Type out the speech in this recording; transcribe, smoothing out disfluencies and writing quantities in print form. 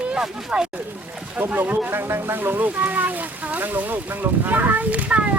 ก้มลงลูกนั่งนั่งนั่งลงลูก อะไรอะครับ นั่งลงลูกนั่งลงครับ ปลา